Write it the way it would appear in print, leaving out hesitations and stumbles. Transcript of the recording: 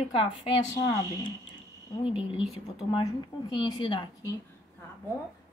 Café, sabe? Ui, delícia. Eu vou tomar junto com quem esse daqui, tá bom?